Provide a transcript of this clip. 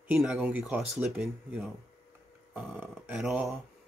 He not going to get caught slipping, you know, at all.